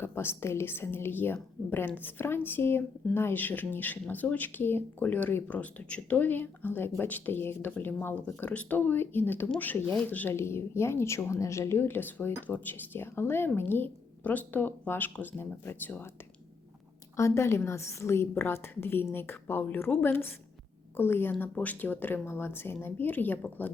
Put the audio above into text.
Пастелі Сенельє, бренд з Франції, найжирніші мазочки, кольори просто чудові, але, як бачите, я їх доволі мало використовую, і не тому, що я їх жалію. Я нічого не жалію для своєї творчості, але мені просто важко з ними працювати. А далі в нас злий брат-двійник Пауль Рубенс. Коли я на пошті отримала цей набір, я покладала